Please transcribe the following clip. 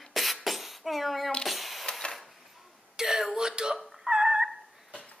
Dude, what the?